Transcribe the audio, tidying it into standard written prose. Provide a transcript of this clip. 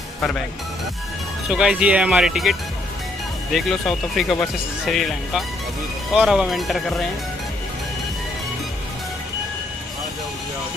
पर bag. So guys ये है हमारी टिकट, देख लो, south Africa versus Sri Lanka. और अब हम एंटर कर रहे हैं।